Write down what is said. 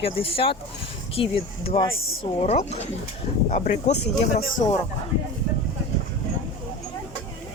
50, ківі 2,40, абрикоси євро 40.